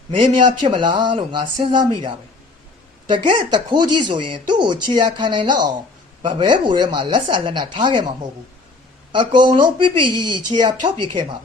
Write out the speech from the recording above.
မင်းများဖြစ်မလားလို့ငါစဉ်းစားမိတာပဲ။တကယ်သူခိုးကြီးဆိုရင်သူ့ကိုခြေရာခံနိုင်လောက်အောင်ပန်းပဲဖိုထဲမှာလက်စလက်နက်ထားခဲ့မှာမဟုတ်ဘူး။အကုန်လုံးပိပိရီရီခြေရာဖျောက်ပစ်ခဲ့မှာ။